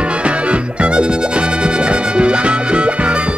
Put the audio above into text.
(no speech)